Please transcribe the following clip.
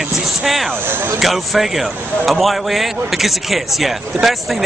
Kentish Town. Go figure. And why are we here? Because of Kiss, yeah. The best thing.